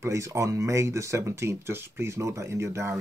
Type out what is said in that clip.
Place on May the 17th. Just please note that in your diary.